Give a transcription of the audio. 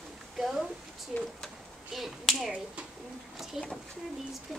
Go to Aunt Mary and take her these.